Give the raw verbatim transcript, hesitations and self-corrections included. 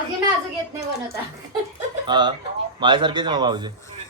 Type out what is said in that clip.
माझी नाजूक येत नाही बनवता. हा, माझ्यासारखेच मग भाऊजी.